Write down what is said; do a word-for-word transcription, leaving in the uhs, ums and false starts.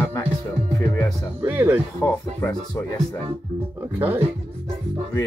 Max film, Furiosa. Really? Hot off the press. I saw it yesterday. Okay. Really.